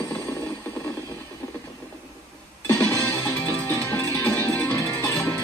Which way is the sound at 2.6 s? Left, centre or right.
Left.